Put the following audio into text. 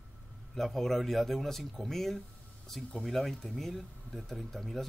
La favorabilidad de 1 a 5.000, 5.000 a 20.000, de 30.000 a